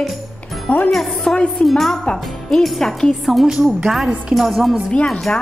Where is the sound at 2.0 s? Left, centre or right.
Centre.